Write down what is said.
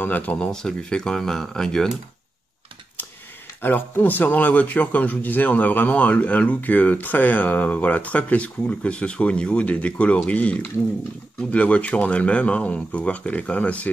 En attendant, ça lui fait quand même un gun. Alors concernant la voiture, comme je vous disais, on a vraiment un look très voilà, très Playskool, que ce soit au niveau des coloris ou de la voiture en elle-même. Hein. On peut voir qu'elle est quand même